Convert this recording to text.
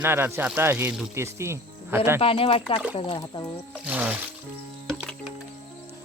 ना आता अशी धुतेस ती. गरम पाणी वाट टाकतं जरा हातावर. हा.